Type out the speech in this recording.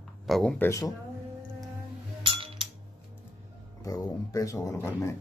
Pago un peso. Pago un peso, voy a colocarme.